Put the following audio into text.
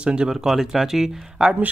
St. Xavier College, Ranchi. Admission.